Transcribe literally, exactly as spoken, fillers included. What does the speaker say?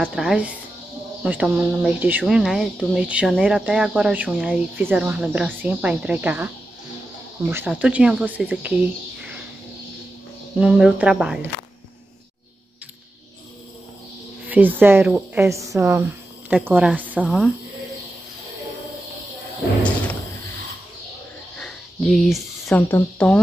Atrás, nós estamos no mês de junho, né? Do mês de janeiro até agora junho. Aí fizeram umas lembrancinhas para entregar. Vou mostrar tudinho a vocês aqui no meu trabalho. Fizeram essa decoração de Santo Antônio.